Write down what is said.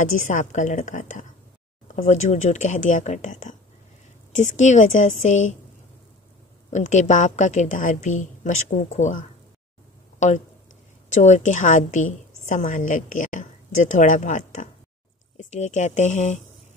हाजी साहब का लड़का था और वो झूठ झूठ कह दिया करता था, जिसकी वजह से उनके बाप का किरदार भी मशकूक हुआ और चोर के हाथ भी सामान लग गया जो थोड़ा बहुत था। इसलिए कहते हैं।